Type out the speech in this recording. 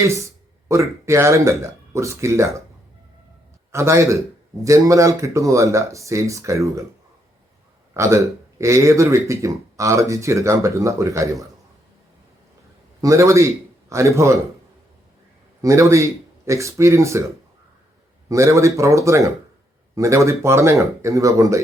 Sales ഒരു talent അല്ല, ഒരു സ്കില്ലാണ്. അതായത് ജന്മനാൽ കിട്ടുന്നതല്ല സെയിൽസ് കഴിവുകൾ. അത് ഏതൊരു വ്യക്തിക്കും ആർജിച്ചെടുക്കാൻ പറ്റുന്ന ഒരു കാര്യമാണ്. നിരവധി അനുഭവങ്ങൾ, നിരവധി എക്സ്പീരിയൻസുകൾ, നിരവധി പ്രവർത്തനങ്ങൾ, നിരവധി പഠനങ്ങൾ എന്നിവ കൊണ്ട്.